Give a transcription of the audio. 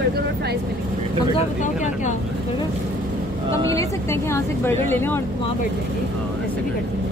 Burger और fries मिलेंगे। हमजा बताओ क्या क्या बर्गर? तो हम ये ले सकते हैं कि यहाँ से एक बर्गर ले लें और वहाँ बैठ जाएंगे, ऐसे भी कर सकते हैं।